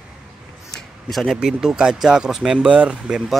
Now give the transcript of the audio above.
Misalnya pintu, kaca, cross member, bumper.